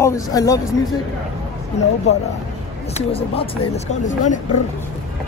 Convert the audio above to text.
I love his music, you know, but let's see what's about today. Let's go, let's run it. Brr.